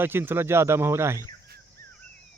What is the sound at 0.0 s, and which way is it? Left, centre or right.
Speech, right.